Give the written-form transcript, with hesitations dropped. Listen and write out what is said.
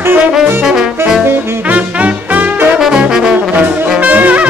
(no speech)